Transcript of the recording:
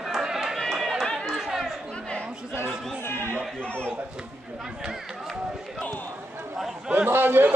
Nie ma, nie.